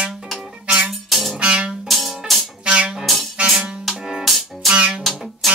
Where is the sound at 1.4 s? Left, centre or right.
Right.